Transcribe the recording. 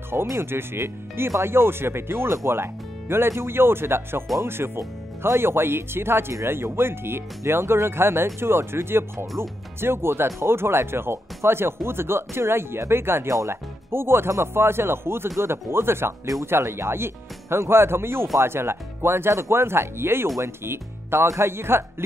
逃命之时，一把钥匙被丢了过来。原来丢钥匙的是黄师傅，他也怀疑其他几人有问题，两个人开门就要直接跑路。结果在逃出来之后，发现胡子哥竟然也被干掉了。不过他们发现了胡子哥的脖子上留下了牙印。很快他们又发现了管家的棺材也有问题，打开一看。